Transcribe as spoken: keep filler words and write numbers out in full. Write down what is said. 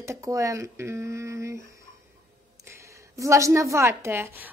Такое влажноватое.